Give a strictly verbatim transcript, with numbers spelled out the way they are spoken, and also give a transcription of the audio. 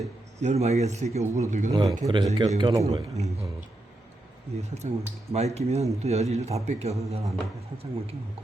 열 많이 갔을 때 이렇게 우그러들거든. 이렇게. 어, 그래서 껴, 네, 이게 껴놓은 거예요. 응. 어. 이게 살짝만 많이 끼면 또 열이 일로 다 뺏겨서 잘 안 되고 살짝만 껴놓고.